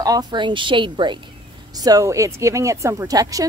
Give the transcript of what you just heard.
Offering Shadebreak. So it's giving it some protection.